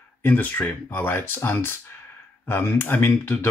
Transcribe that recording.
industry, all right? And I mean, the